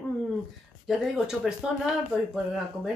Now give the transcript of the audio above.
Ya te digo, 8 personas, pues, para comer.